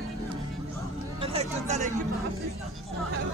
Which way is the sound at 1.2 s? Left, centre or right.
Centre.